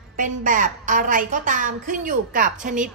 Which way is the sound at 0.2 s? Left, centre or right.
Right.